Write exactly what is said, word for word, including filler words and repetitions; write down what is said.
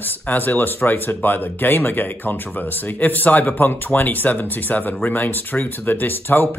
As illustrated by the Gamergate controversy, if Cyberpunk twenty seventy-seven remains true to the dystopian